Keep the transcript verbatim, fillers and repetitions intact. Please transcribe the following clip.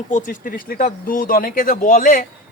পঁচিশ তিরিশ লিটার দুধ অনেকে যে বলে।